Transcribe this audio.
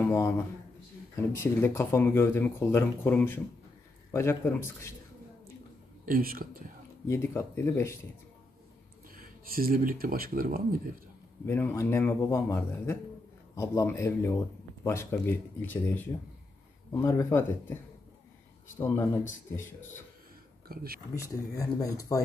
O anı. Hani bir şekilde kafamı, gövdemi, kollarımı korumuşum. Bacaklarım sıkıştı. En üst katta yani. 7 katlıydı, 5'teydim. Sizle birlikte başkaları var mıydı evde? Benim annem ve babam vardı evde. Ablam evli, o başka bir ilçede yaşıyor. Onlar vefat etti. İşte onların acısını yaşıyoruz. Kardeşim. İşte yani ben itfaiye